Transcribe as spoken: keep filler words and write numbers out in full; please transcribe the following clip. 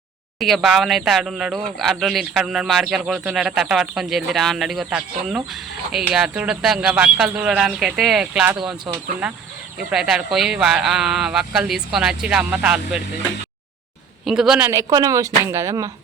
ఇక భావన అయితే ఆడున్నాడు, అడ్డోళ్ళు ఇంటికాడ ఉన్నాడు, మామిడికాయలు కొడుతున్నాడు. తట్ట పట్టుకొని జల్ది రా అన్నాడు. ఇక తట్టును ఇక తుడతా. ఇంకా వక్కలు తుడడానికి అయితే క్లాత్ కొంచెం అవుతున్నా. ఇప్పుడైతే ఆడ పోయి వక్కలు తీసుకొని వచ్చి ఈడ అమ్మ తాళ్ళు పెడుతుంది. ఇంకా నన్ను ఎక్కువనే పోసినాం కదమ్మా.